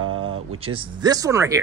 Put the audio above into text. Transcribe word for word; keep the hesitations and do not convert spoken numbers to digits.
Uh, which is this one right here.